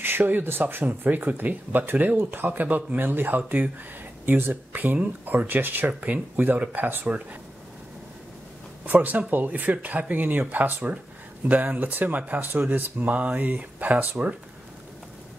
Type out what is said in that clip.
Show you this option very quickly, but today we'll talk about mainly how to use a pin or gesture pin without a password. For example, if you're typing in your password, then let's say my password is my password.